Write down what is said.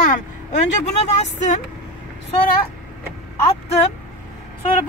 Tamam. Önce buna bastım. Sonra attım. Sonra